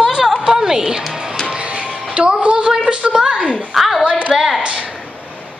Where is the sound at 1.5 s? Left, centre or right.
Right.